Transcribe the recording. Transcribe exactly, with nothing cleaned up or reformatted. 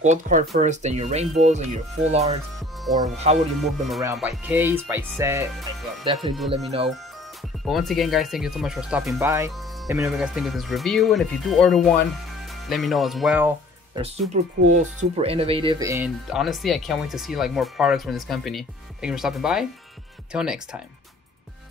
gold card first, then your rainbows and your full arts, or how would you move them around, by case, by set? Like, definitely do let me know. But once again, guys, thank you so much for stopping by. Let me know what you guys think of this review, and if you do order one, let me know as well. They're super cool, super innovative, and honestly, I can't wait to see like more products from this company. Thank you for stopping by. Till next time.